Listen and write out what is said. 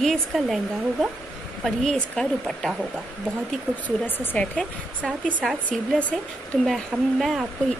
ये इसका लहंगा होगा और ये इसका दुपट्टा होगा। बहुत ही खूबसूरत सा सेट है, साथ ही साथ सीवलेस है। तो मैं आपको